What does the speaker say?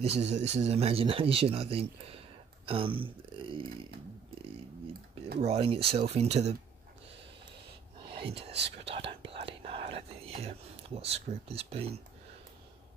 This is imagination, I think, writing itself into the script. I don't bloody know. I don't think, yeah, what script has been.